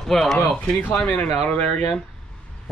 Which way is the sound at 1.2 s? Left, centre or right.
Left.